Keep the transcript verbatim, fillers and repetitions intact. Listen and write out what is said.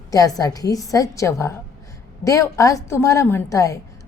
त्यासाठी सज्ज व्हा. देव आज तुम्हाला म्हणताय.